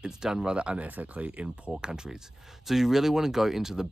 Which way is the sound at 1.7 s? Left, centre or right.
Centre.